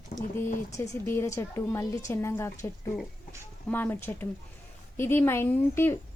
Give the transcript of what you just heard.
ఇది వచ్చేసి బీర చెట్టు, మళ్ళీ చెన్నంగాకు చెట్టు, మామిడి చెట్టు. ఇది మా ఇంటి.